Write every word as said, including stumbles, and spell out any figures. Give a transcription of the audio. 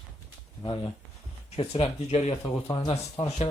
Deməli, keçirəm digər yataq otağına sizi tanış.